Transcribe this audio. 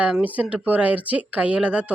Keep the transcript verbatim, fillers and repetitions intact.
Machine repair ஆயிடுச்சு, கையில் தான்.